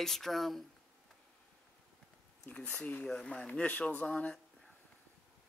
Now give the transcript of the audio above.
Strum. You can see my initials on it.